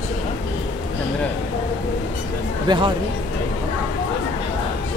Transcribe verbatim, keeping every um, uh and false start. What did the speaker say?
चंद्र. अबे हा रे.